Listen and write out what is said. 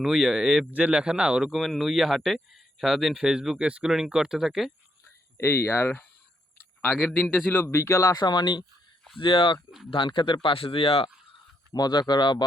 নুইয়া F যে লেখা না, ওরকমের নুইয়া হাঁটে, সারাদিন ফেসবুক স্ক্রলিং করতে থাকে। এই আর আগের দিনটা ছিল বিকাল আসা মানে যে ধান ক্ষেতের পাশে যেয়া মজা করা।